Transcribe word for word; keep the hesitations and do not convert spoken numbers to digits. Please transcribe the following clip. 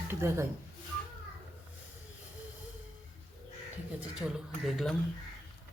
একটু দেখাই। ঠিক আছে, চলো দেখলাম।